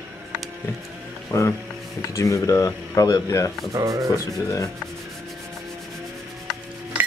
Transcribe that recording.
Yeah. Well, could you move it probably up, yeah, up closer to there.